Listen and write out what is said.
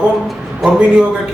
তখন কর্মী নিয়োগের।